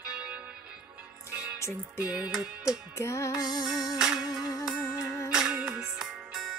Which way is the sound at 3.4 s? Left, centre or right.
Left.